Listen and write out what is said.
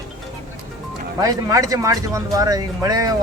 ಮಾಹಿತಿ ಮಾಡಿಸಿ ಮಾಡಿಸಿ ಒಂದು ವಾರ ಈಗ ಮಳೆ.